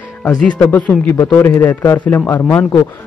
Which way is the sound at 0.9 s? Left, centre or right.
Left.